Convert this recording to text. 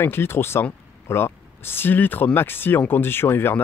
5 litres au 100, voilà. 6 litres maxi en conditions hivernales.